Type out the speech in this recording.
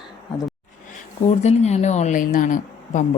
അത് കൂടുതൽ ഞാൻ ഓൺലൈനിൽ നിന്നാണ് പമ്പ്.